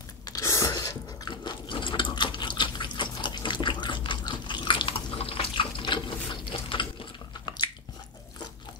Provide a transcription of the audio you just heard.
(no speech)